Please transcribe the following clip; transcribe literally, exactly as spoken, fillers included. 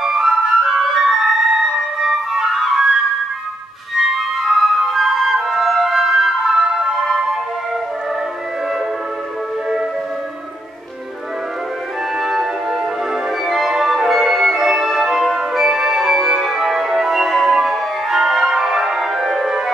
(no speech)